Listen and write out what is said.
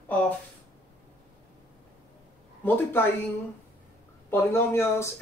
of multiplying polynomials.